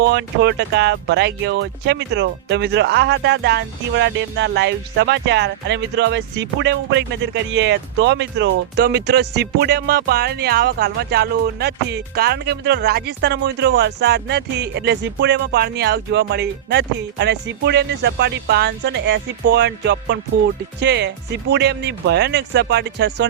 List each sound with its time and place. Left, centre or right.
0.0 s speech: right